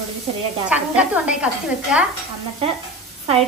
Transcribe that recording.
ചെറിയ ഗ്യാപ്പ് ചങ്കത്ത് കൊണ്ടുപോയി കത്തി വെക്കുക. എന്നിട്ട് സൈഡ്.